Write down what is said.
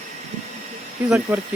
І за квартиру.